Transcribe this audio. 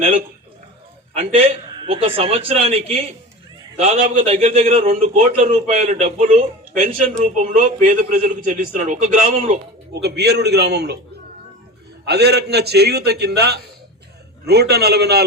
నెలకు. అంటే ఒక సంవత్సరానికి దాదాపుగా దగ్గర దగ్గర 2 కోట్ల రూపాయల డబ్బులు పెన్షన్ రూపంలో పేద ప్రజలకు చెల్లిస్తున్నాడు ఒక గ్రామంలో, ఒక బిఆర్గుడి గ్రామంలో. అదే రకంగా చేయూత కింద 144.